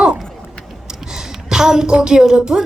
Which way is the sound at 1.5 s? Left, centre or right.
Centre.